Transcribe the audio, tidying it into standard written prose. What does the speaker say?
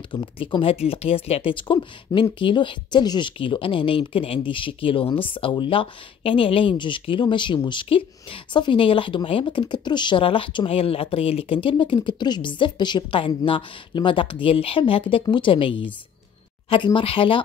قلت لكم هاد القياس اللي عطيتكم من كيلو حتى ل2 كيلو، أنا هنا يمكن عندي شي كيلو ونص او لا، يعني على 2 كيلو ماشي مشكل. صافي هنايا لاحظوا معايا ما كنكثروش، راه لاحظتوا معايا العطريه اللي كندير ما كنكثروش بزاف باش يبقى عندنا المذاق ديال اللحم هكذاك متميز. هاد المرحلة.